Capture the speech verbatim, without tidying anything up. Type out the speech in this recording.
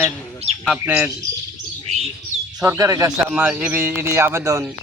আপনার সরকারের কাছে আমার এটি আবেদন।